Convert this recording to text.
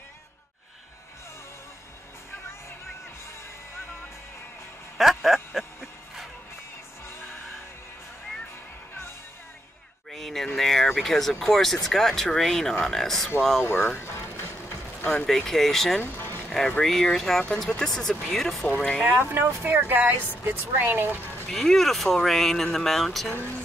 Rain in there because of course it's got to rain on us while we're on vacation. Every year it happens, but this is a beautiful rain. Have no fear, guys. It's raining. Beautiful rain in the mountains.